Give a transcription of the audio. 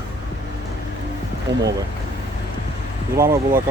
Умови. З вами була